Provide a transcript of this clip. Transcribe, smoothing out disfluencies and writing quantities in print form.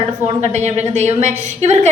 Phone cut കഴിഞ്ഞപ്പോഴേക്കും ദൈവമേ, ഇവർക്ക്.